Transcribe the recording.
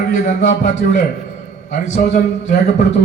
ഭാരതീയ ജനതാ പാർട്ടിയുടെ അനുശോചനം രേഖപ്പെടുത്തുക.